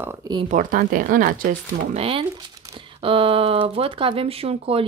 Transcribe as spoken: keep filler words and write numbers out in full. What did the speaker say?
Importante în acest moment. Uh, văd că avem și un colis.